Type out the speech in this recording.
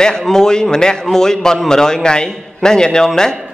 នាក់មួយម្នាក់មួយបុណ្យ100ថ្ងៃណាញាតិញោមណា។